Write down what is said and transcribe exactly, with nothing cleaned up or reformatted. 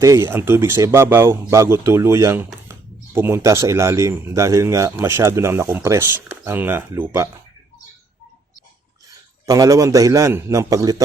Ang tubig sa ibabaw bago tuluyang pumunta sa ilalim dahil nga masyado nang nakompress ang uh, lupa. Pangalawang dahilan ng paglitaw.